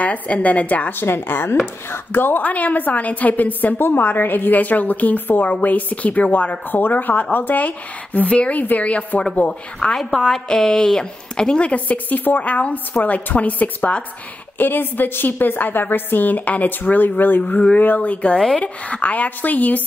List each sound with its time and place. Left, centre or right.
0.0 s a woman's voice: left
0.9 s a woman's voice: left
9.5 s a woman's voice: centre; by 17.1 s left
17.4 s a woman's voice: centre